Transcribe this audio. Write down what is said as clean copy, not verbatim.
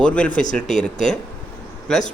Borewell facility இருக்குது. Plus.